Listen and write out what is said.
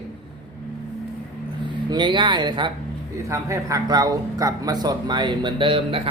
ง่ายๆนะครับ ที่ทำให้ผักเรากลับมาสดใหม่เหมือนเดิมนะครับ